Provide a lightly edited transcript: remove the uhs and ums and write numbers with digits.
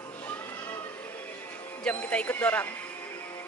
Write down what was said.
Jom kita ikut dorang.